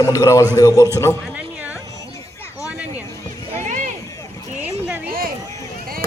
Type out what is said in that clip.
ముందుకు రావాల్సిందిగా కోరుచున్నాం. అనన్య, ఓ అనన్య, ఏం?